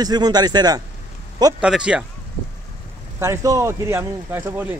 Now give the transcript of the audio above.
Στρίβουν τα αριστερά. Οπ, τα δεξιά. Ευχαριστώ, κυρία μου, ευχαριστώ πολύ.